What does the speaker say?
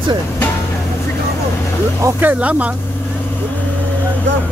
אוקיי, למה?